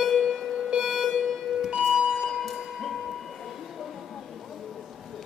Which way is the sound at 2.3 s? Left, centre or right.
Centre.